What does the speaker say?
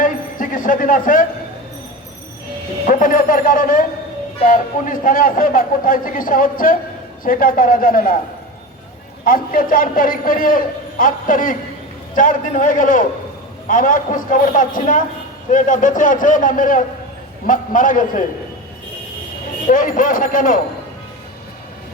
চিকিৎসাধীন আছে, গোপনীয়তার কারণে তার কোন স্থানে আছে বা কোথায় চিকিৎসা হচ্ছে সেটা তারা জানে না। আজকে 4 তারিখ পেরিয়ে 8 তারিখ, 4 দিন হয়ে গেল, আমরা খোঁজ খবর পাচ্ছি না সে এটা বেঁচে আছে না মারা গেছে। এই ধোঁয়াশা কেন?